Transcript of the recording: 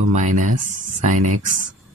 Minus sine x.